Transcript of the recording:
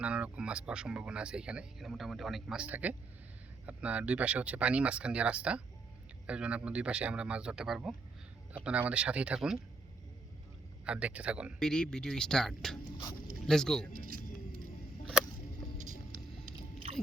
নানা রকম মাছ পাওয়ার সম্ভাবনা আছে এখানে। এখানে মোটামুটি অনেক মাছ থাকে। আপনার দুই পাশে হচ্ছে পানি, মাঝখান দিয়ে রাস্তা, তার জন্য আপনার দুই পাশে আমরা মাছ ধরতে পারবো। তো আপনারা আমাদের সাথেই থাকুন আর দেখতে থাকুন। Video start, let's go.